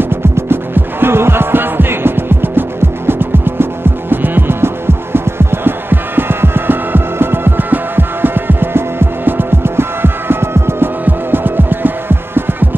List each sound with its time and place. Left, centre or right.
0.1 s music: right